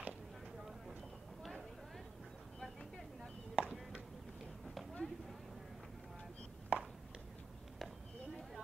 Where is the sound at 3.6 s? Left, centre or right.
Right.